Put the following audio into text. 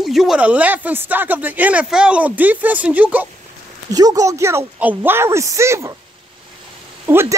You were the laughing stock of the NFL on defense, and you go get a wide receiver. With